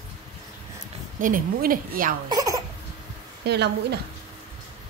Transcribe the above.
Đây này, mũi này, eo. Đây là mũi nào.